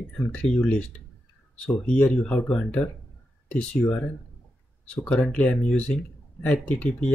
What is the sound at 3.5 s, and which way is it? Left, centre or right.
Speech, centre.